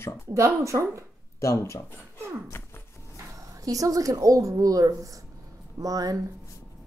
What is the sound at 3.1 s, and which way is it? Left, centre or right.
Speech, right.